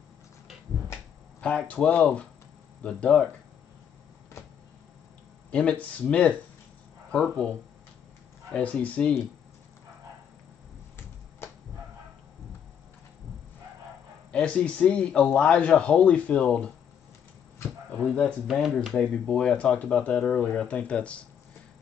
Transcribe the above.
Pac-12, the Duck. Emmitt Smith, purple, SEC. SEC, Elijah Holyfield. I believe that's Evander's baby boy. I talked about that earlier. I think that's